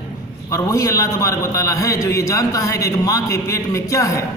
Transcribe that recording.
और वही अल्लाह तबारक व तआला है जो ये जानता है कि एक माँ के पेट में क्या है।